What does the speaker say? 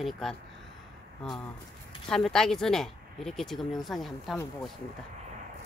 그러니까 참외 따기 전에 이렇게 지금 영상에 한번 담아보고 있습니다.